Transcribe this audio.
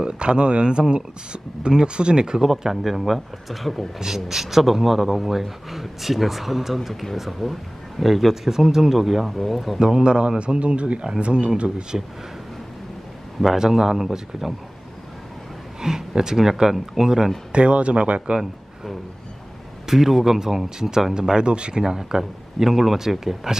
단어 연상 능력 수준이 그거밖에 안 되는 거야? 어쩌라고. 진짜 너무하다, 너무해. 지는 선정적이면서. 야, 이게 어떻게 선정적이야? 어. 너랑 나랑 하면 선정적이 안 선정적이지. 말장난하는 거지 그냥. 야, 지금 약간 오늘은 대화하지 말고 약간 응. 브이로그 감성 진짜 완전 말도 없이 그냥 약간 이런 걸로만 찍을게. 다시.